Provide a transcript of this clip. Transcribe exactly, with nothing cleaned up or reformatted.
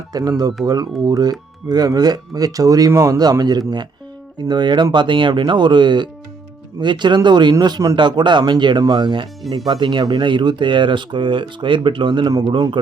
தென்னந்தோப்புகள், ஊர் மிக மிக மிக சௌரியமாக வந்து அமைஞ்சிருக்குங்க. இந்த இடம் பார்த்தீங்க அப்படின்னா ஒரு மிகச்சிறந்த ஒரு இன்வெஸ்ட்மெண்ட்டாக கூட அமைஞ்ச இடமாகுங்க. இன்றைக்கி பார்த்தீங்க அப்படின்னா இருபத்தையாயிரம் ஸ்கொயர் ஸ்கொயர் ஃபீட்டில் வந்து நம்ம குடோன்.